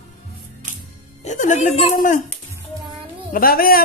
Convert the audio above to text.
Ito, laglag na naman. Mababa yan.